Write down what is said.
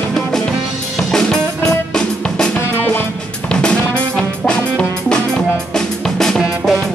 (no speech)